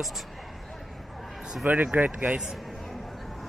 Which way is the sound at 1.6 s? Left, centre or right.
Right.